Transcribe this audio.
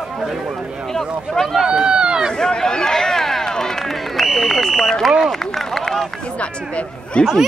They were, yeah. They're all He's not too big. You can.